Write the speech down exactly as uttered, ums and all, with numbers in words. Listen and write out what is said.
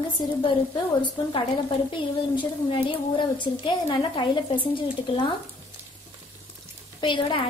சிறுபருப்பு, ஒரு ஸ்பூன் கடலைப்பருப்பு இருபது நிமிஷத்துக்கு முன்னாடியே ஊற வச்சுருக்கேன். இது நல்லா கையில் பிசைஞ்சு விட்டுக்கலாம். இப்போ இதோட.